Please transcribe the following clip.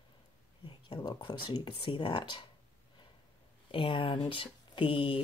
Get a little closer, you can see that. And the